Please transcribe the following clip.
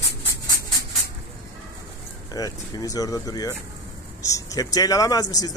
Evet, tipimiz orada duruyor. Kepçeyle alamaz mısınız?